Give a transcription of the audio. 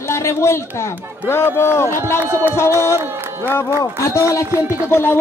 La Revuelta. ¡Bravo! Un aplauso, por favor. ¡Bravo! A toda la gente que colabora.